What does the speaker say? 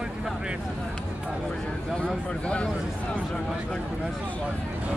Da li on zaslužuje tako nešto slatko?